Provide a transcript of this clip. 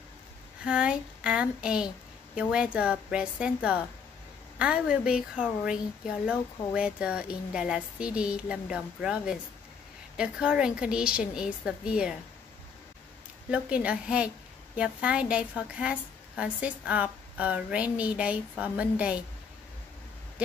Hi, I'm Anne, your weather presenter. I will be covering your local weather in Dalat City, Lâm Đồng Province. The current condition is severe. Looking ahead, your 5-day forecast consists of a rainy day for Monday.